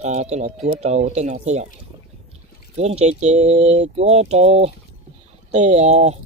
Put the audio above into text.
Cho là chúa trâu tên nó thế ạ, chúa chế chế chúa trâu tê.